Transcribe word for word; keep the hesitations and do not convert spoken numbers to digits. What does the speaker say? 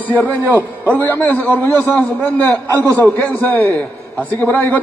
Sierreño, orgullosamente algo sauquense. Así que por ahí.